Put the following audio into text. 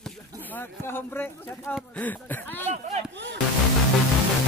Mga kahombre, shout out.